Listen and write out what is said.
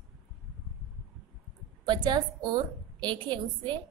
50 और 1 है उससे।